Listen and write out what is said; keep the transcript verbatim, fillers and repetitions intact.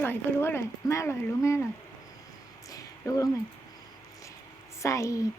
ร่อยก็รู้อร่อย ไม่อร่อยรู้ไม่อร่อย รู้ลงไป ใส่